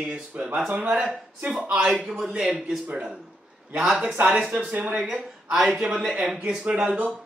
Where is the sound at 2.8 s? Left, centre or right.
Right.